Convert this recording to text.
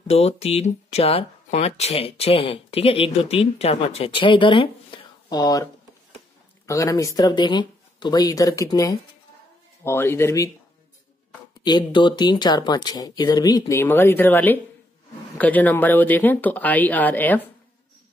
2 3 4 5 6, 6 हैं, ठीक है, 1 2 3 4 5 6, 6 इधर हैं। और अगर हम इस तरफ देखें तो भाई इधर कितने हैं, और इधर भी 1 2 3 4 5 6, इधर भी इतने ही, मगर इधर वाले का जो नंबर है वो देखें तो IRF।